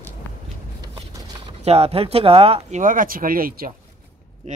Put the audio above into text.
자, 벨트가 이와 같이 걸려 있죠.